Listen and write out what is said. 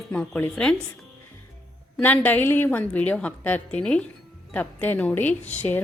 ಮಾಡ್ಕೊಳ್ಳಿ ಫ್ರೆಂಡ್ಸ್. ನಾನು ಡೈಲಿ ಒಂದು ವಿಡಿಯೋ ಹಾಕ್ತಾ ಇರ್ತೀನಿ, ತಪ್ಪದೆ ನೋಡಿ, ಶೇರ್.